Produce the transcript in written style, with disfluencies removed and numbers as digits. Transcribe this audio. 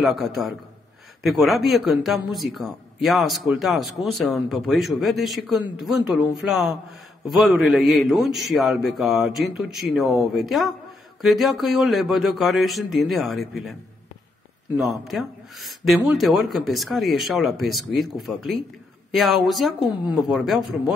La catarg. Pe corabie cânta muzica. Ea asculta ascunsă în păpăișul verde și când vântul umfla vălurile ei lungi și albe ca argintul, cine o vedea, credea că e o lebădă care își întinde aripile. Noaptea, de multe ori când pescarii ieșeau la pescuit cu făclii, ea auzea cum vorbeau frumos.